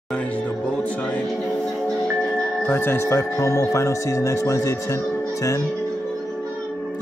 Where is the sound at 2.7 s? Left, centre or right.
Left.